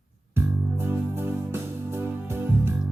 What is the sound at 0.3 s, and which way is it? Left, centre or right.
Music, right.